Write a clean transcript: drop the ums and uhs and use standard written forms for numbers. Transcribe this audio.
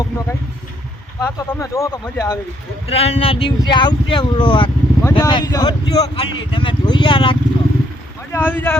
નો કઈ. આ તો તમે જોવો તો મજા આવી. ઉત્તરાયણના દિવસે આવશે વ્લોગ. મજા આવી જાય. જોજો ખાલી, તમે જોયા રાખજો. મજા આવી જાય.